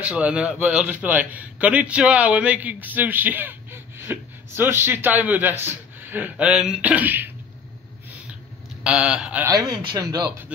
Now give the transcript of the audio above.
And but it'll just be like, Konnichiwa, we're making sushi. Sushi time desu. And then I haven't even trimmed up.